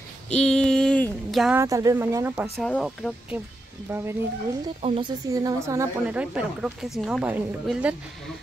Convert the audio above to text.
Y ya tal vez mañana pasado creo que va a venir Wilder. O no sé si de una vez se van a poner hoy, pero creo que si no va a venir Wilder.